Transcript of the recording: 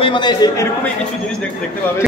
মানে এরকমই কিছু জিনিস দেখতে পাবে।